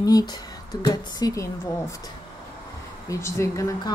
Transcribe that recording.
Need to get city involved, which they're gonna come.